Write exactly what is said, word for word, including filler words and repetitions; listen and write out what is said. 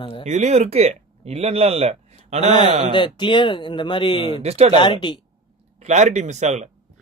இதுலயும் இருக்கு, இல்லன்னுலாம் இல்ல. ஆனா இந்த கிளியர் இந்த மாதிரி distort clarity clarity miss ஆகல.